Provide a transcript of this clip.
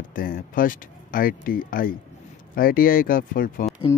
करते हैं। First ITI। ITI का फुल फॉर्म।